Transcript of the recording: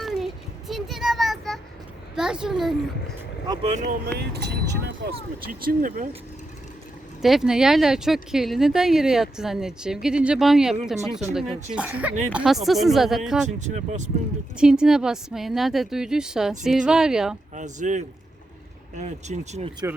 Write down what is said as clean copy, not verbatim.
Çintine bastı. Başım dönüyor. Abone olmayı çinçine basma. Çinçin ne be? Defne, yerler çok kirli. Neden yere yattın anneciğim? Gidince banyo yaptırmak Kızım çinçin ne? zorunda kalırsın. Çinçin neydi? Abone Hastasın zaten, kalk. olmayı çinçine basmayın dedi. Tintine basmayın. Nerede duyduysa. Zil var ya. Ha zil. Evet, çinçin ötüyor.